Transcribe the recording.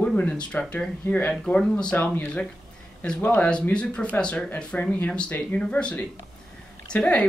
Woodwind instructor here at Gordon LaSalle Music, as well as music professor at Framingham State University. Today,